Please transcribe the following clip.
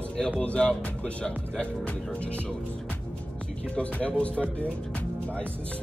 Elbows out and push out, because that can really hurt your shoulders. So you keep those elbows tucked in, nice and